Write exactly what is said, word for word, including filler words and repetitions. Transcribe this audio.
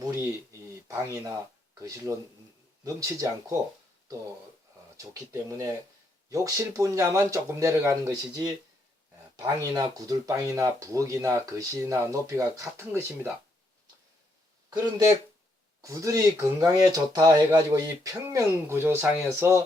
물이 이 방이나 거실로 넘치지 않고 또 어, 좋기 때문에 욕실 분야만 조금 내려가는 것이지 방이나 구들방이나 부엌이나 거실이나 높이가 같은 것입니다. 그런데 구들이 건강에 좋다 해가지고 이 평면 구조상에서.